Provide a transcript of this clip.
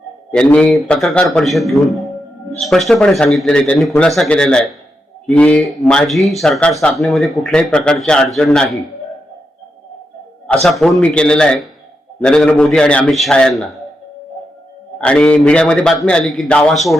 यांनी पत्रकार परिषद घेऊन स्पष्टपणे सांगितलेले आहे, त्यांनी खुलासा केलेला आहे की माझी सरकार स्थापनेमध्ये कुठल्याही प्रकारची अडचण नाही, असा फोन मी केलेला आहे नरेंद्र मोदी आणि अमित शहा यांना. आणि मीडियामध्ये बातमी आली की दावा सोडला.